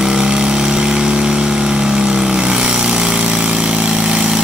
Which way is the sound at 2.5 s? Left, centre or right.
Right.